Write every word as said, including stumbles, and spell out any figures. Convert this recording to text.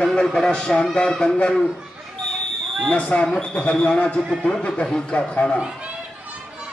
दंगल बड़ा शानदार दंगल, नशा मुक्त हरियाणा जित दूध दही का खाना।